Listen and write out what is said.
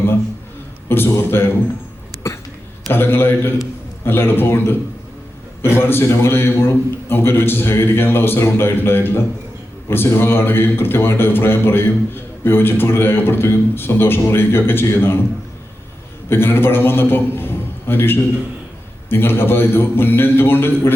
ഒരു സുഹൃത്തായിരുന്നു. കാലങ്ങളായിട്ട് നല്ല അടുപ്പമുണ്ട്. ഒരുപാട് സിനിമകൾ ചെയ്യുമ്പോഴും നമുക്ക് ഒരുമിച്ച് സഹകരിക്കാനുള്ള അവസരം ഉണ്ടായിട്ടുണ്ടായിട്ടില്ല. ഒരു സിനിമ കാണുകയും കൃത്യമായിട്ട് അഭിപ്രായം പറയുകയും വിയോജിപ്പുകൾ രേഖപ്പെടുത്തുകയും സന്തോഷം അറിയിക്കുകയൊക്കെ ചെയ്യുന്നതാണ്. അപ്പം ഇങ്ങനൊരു പടം വന്നപ്പോൾ അനീഷ് നിങ്ങൾക്ക് അപ്പോൾ ഇത് മുന്നേ എന്തുകൊണ്ട്.